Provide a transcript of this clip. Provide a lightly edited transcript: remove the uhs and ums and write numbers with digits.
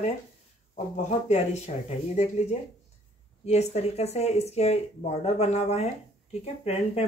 है और बहुत प्यारी शर्ट है। ये देख लीजिए, ये इस तरीके से इसके बॉर्डर बना हुआ है, ठीक है। फ्रंट में।